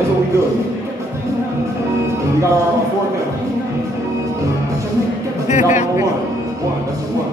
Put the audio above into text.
That's what we do. We got our 4 count. We got our 1. 1, that's 1.